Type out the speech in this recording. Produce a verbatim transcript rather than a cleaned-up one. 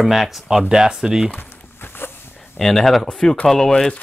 Max Audacity. And they had a, a few colorways.